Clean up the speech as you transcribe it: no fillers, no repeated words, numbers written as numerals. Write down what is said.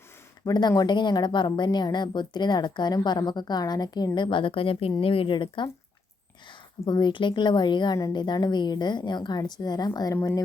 ഇവിടുന്ന് അങ്ങോട്ടേക്ക് ഞങ്ങളുടെ പറമ്പ് തന്നെയാണ്. അപ്പോൾ ഒത്തിരി നടക്കാനും പറമ്പൊക്കെ കാണാനൊക്കെ ഉണ്ട്. അപ്പോൾ അതൊക്കെ ഞാൻ പിന്നെ വീഡിയോ എടുക്കാം. അപ്പോൾ വീട്ടിലേക്കുള്ള വഴി കാണുന്നുണ്ട്. ഇതാണ് വീട്, ഞാൻ കാണിച്ചു തരാം. അതിന് മുന്നേ.